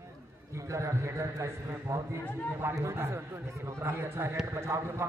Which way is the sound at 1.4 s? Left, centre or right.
Right.